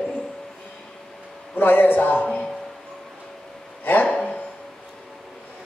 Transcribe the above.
Wona ɔyɛɛ saa? Eh?